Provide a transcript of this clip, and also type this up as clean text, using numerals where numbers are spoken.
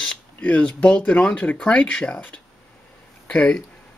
is bolted onto the crankshaft. Okay.